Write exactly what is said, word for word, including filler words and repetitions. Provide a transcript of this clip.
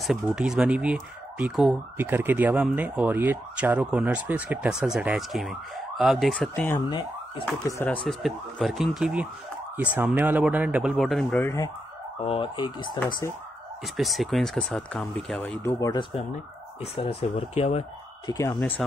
से बूटीज़ बनी हुई है, पीको भी करके दिया हुआ है हमने, और ये चारों कॉर्नर्स पे इसके टसल्स अटैच किए हुए हैं। आप देख सकते हैं हमने इसको किस तरह से इस पर वर्किंग की हुई है। ये सामने वाला बॉर्डर है, double border embroidered है, और एक इस तरह से इस पर सीक्वेंस के साथ काम भी किया हुआ है। ये दो बॉर्डर्स पे हमने इस तरह से वर्क किया हुआ है, ठीक है। हमने।